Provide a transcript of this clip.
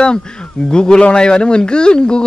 गुगोलाव नायबानो मोनगोन।